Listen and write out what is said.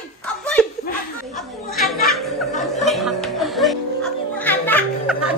Agoy! Ako mga anak! Agoy! Agoy! Ako mga anak!